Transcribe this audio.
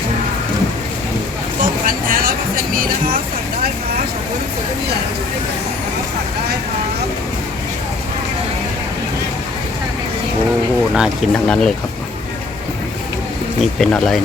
ส้มคั้นแท้100%มีนะครับสั่งได้ครับเฉาก๊วยน้ำสดก็มีหลายชนิดนะครับสั่งได้ครับ โอ้น่ากินทั้งนั้นเลยครับ นี่เป็นอะไร